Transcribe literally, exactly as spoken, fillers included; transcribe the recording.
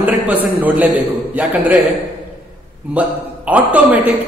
Hundred percent ನೋಡ್ಲೇಬೇಕು. ಯಾಕಂದ್ರೆ automatic.